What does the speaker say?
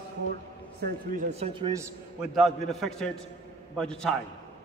For centuries and centuries without being affected by the time.